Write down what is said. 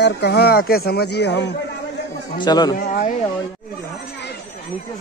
यार कहाँ आके समझिए हम चलो ना आए और नीचे।